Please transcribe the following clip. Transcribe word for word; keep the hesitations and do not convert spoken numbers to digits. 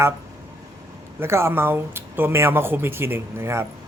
แล้วก็เอาเมาส์ตัวแมวมาคุมอีกทีหนึ่งนะครับ